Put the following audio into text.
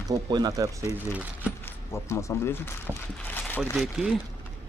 Vou pôr na tela pra vocês verem a promoção, beleza? Pode ver aqui.